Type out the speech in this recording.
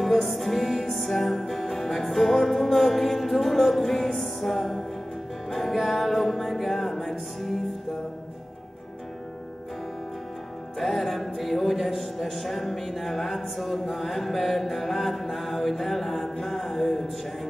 Azt hiszem, megfordulok, indulok vissza, megállok, megáll, megszívta. Teremti, hogy este semmi ne látszódna, ember ne látná, hogy ne látná őt senki.